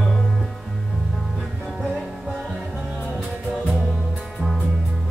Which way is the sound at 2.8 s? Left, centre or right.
Left.